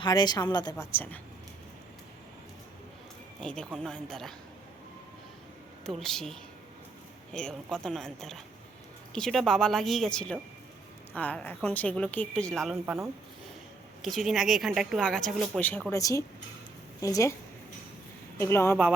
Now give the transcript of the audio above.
হাড়ে সামলাতে পারছে না। এই দেখুন নয়নতারা, তুলসী, এই দেখুন কত নয়নতারা। কিছুটা বাবা লাগিয়ে গেছিলো, আর এখন সেগুলোকে একটু লালন পালন। কিছুদিন আগে এখানটা একটু আগাছাগুলো পরিষ্কার করেছি। এই যে এগুলো আমার বাবা।